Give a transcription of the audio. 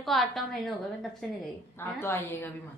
को 8-9 महीने हो गए, मैं तब से नहीं गई। आप तो आइएगा भी मत।